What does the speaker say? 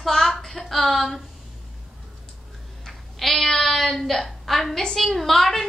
Clock, and I'm missing Modern